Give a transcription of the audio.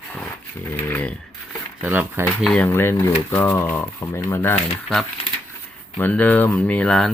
โอเค สำหรับใครที่ยังเล่นอยู่ก็คอมเมนต์มาได้นะครับ เหมือนเดิมมีร้าน